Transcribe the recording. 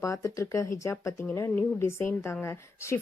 பார்த்துட்டு இருக்க ஹிஜாப் பார்த்தீங்கன்னா நியூ டிசைன் தாங்க.